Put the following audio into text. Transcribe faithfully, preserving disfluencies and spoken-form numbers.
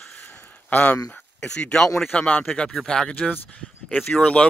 Um, if you don't want to come out and pick up your packages, if you are local,